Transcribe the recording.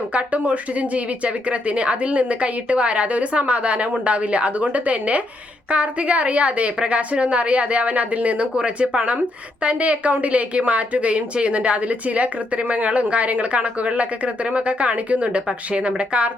കട്ടുമോഷ്ടിച്ചും ജീവിച്ച വിക്രത്തിന് അതിൽ നിന്ന് കൈയിട്ട് വാരാതെ ഒരു സമാധാനം ഉണ്ടാവില്ല. അതുകൊണ്ട് തന്നെ കാർത്തിക അറിയാതെ, പ്രകാശനൊന്നും അറിയാതെ അവൻ അതിൽ നിന്നും കുറച്ച് പണം തന്റെ അക്കൗണ്ടിലേക്ക് മാറ്റുകയും ചെയ്യുന്നുണ്ട്. അതിൽ ചില കൃത്രിമങ്ങളും കാര്യങ്ങൾ കണക്കുകളിലൊക്കെ കൃത്രിമൊക്കെ കാണിക്കുന്നുണ്ട്. പക്ഷേ നമ്മുടെ